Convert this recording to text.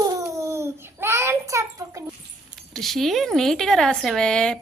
Madam చెప్పకు. రిషి, నీట్గా రాసేవే.